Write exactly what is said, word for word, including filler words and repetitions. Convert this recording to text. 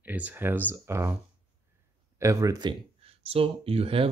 It has uh, everything. So you have.